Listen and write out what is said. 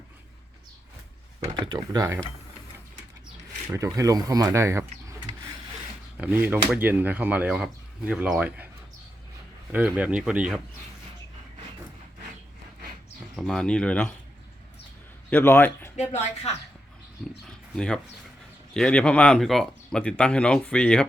เปิดกระจกได้ครับ เปิดกระจกให้ลมเข้ามาได้ครับ แบบนี้ลมก็เย็นเข้ามาแล้วครับ เรียบร้อย เออ แบบนี้ก็ดีครับ ประมาณนี้เลยเนาะเรียบร้อย เรียบร้อยค่ะ นี่ครับ เจ๊เดียผ้าม่านพี่ก็มาติดตั้งให้น้องฟรีครับ